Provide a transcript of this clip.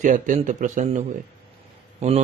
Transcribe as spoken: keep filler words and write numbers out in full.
से अत्यंत प्रसन्न हुए। उन्होंने।